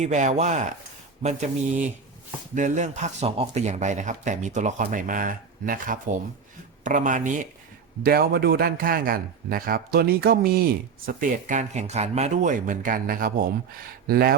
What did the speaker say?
แววว่ามันจะมี เนื้อเรื่องภาค 2 ออกแต่อย่างใดนะครับ แต่มีตัวละครใหม่มานะครับผมประมาณนี้เดี๋ยวมาดูด้านข้างกันนะครับ ตัวนี้ก็มีstage การแข่งขันมาด้วยเหมือนกันนะครับผมแล้ว